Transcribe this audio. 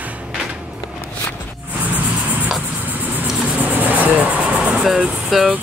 That's it. That's so